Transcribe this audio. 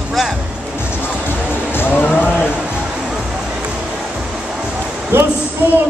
Ref. All right. The score.